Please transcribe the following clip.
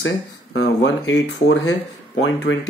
से 184 है, 0.20।